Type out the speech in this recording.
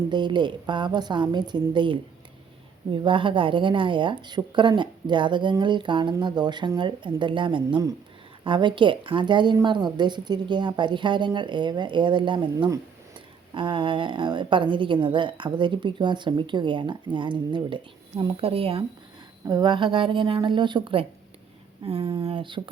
ചിന്തയിലെ പാപസാമ്യ ചിന്തയിൽ വിവാഹകാരകനായ ശുക്രന് ജാതകങ്ങളിൽ കാണുന്ന ദോഷങ്ങൾ എന്തെല്ലാമെന്നും അവയ്ക്ക് ആചാര്യന്മാർ നിർദ്ദേശിച്ചിരിക്കുന്ന പരിഹാരങ്ങൾ ഏതെല്ലാമെന്നും പറഞ്ഞിരിക്കുന്നത് അവതരിപ്പിക്കുവാൻ ശ്രമിക്കുകയാണ് ഞാൻ ഇന്നിവിടെ. നമുക്കറിയാം, വിവാഹകാരകനാണല്ലോ ശുക്രൻ.